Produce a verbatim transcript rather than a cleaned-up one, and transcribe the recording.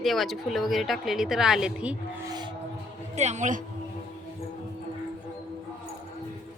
देवाची फुलं वगैरे टाकलेली तर आलेत ही, त्यामुळं.